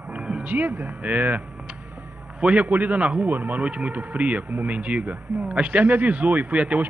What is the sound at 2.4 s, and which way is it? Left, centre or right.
Speech, right.